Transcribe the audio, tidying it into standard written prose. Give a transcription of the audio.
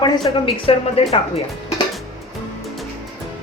आपण हे सगळं मिक्सरमध्ये टाकूया.